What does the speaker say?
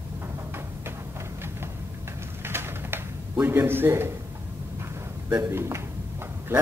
We can say that the